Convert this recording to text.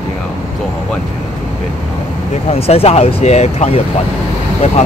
一定要做好万全的准备。因为看山下还有一些抗议的团体，会怕。